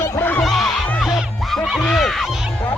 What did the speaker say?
Siap,